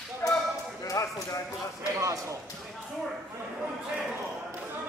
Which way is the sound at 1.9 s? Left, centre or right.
Right.